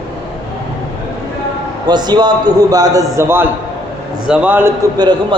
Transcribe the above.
வசிவாக்குஹு பாத ஜவால், ஜவாலுக்கு பிறகும்.